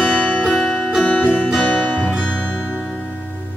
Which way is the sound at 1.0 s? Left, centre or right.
Centre.